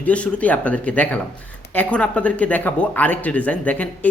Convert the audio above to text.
Video শুরুতেই আপনাদেরকে দেখালাম। এখন আপনাদেরকে দেখাবো আরেকটি ডিজাইন। দেখেন।